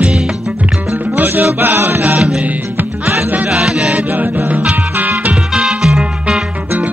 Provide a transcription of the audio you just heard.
Òṣùpá ọ̀la mi, àtọ̀dálẹ̀ dandan.